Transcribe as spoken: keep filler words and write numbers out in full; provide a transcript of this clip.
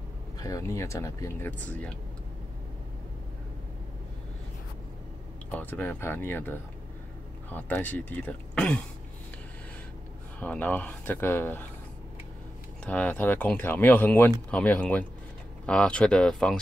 Pioneer 在那边那个字样。哦，这边有 Pioneer 的，好，单 C D 的，好，然后这个它它的空调没有恒温，好，没有恒温，啊，吹的方。